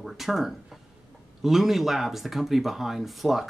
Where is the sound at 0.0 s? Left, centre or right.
Centre.